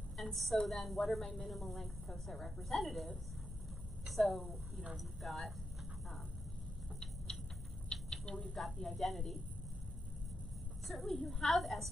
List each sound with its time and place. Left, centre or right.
0.2 s a woman's voice: centre
4.1 s a woman's voice: centre
7.9 s a sound: centre
8.7 s a woman's voice: centre
10.9 s a woman's voice: centre